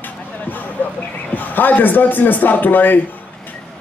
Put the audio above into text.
Haideți, dați-le startul la ei.